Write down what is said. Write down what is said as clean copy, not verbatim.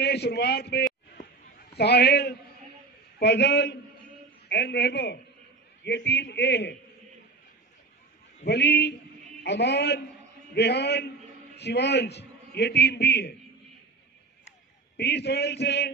शुरुआत में साहिल, फजल एंड रहबर, ये टीम ए है। वली, अमान, रेहान, शिवांश, ये टीम बी है। पीस ऑयल से।